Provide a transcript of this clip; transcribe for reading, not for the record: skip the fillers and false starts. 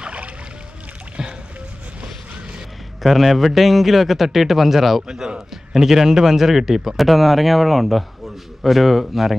കാരണം എവിടെയെങ്കിലുമൊക്കെ തട്ടിയിട്ട് പഞ്ചറാവും. എനിക്ക് 2 പഞ്ചർ കിട്ടി ഇപ്പം. ചേട്ടാ നാരങ്ങ വെള്ളം ഉണ്ടോ? ഒരു നാരങ്ങ.